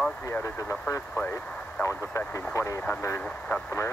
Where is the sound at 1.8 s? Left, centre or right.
Left.